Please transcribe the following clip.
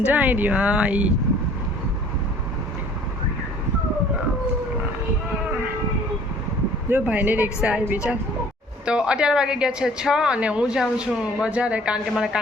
જાય રહ્યું. હા, ઈ જો ભાઈની રિક્ષા આવી. ચાલ, તો અત્યારે વાગી ગયા છે 6 અને હું જાઉં છું બજારે, કારણ કે મારે.